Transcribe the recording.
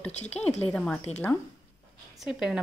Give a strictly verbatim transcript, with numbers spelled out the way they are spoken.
வச்சுருக்கேன். இதில் இதை மாற்றிடலாம். ஸோ இப்போ இதை.